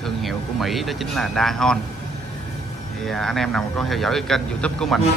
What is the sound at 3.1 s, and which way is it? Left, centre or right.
Speech, centre.